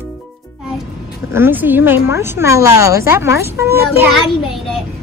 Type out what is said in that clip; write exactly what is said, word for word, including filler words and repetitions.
Let me see. You made marshmallow. Is that marshmallow? No, Daddy made it.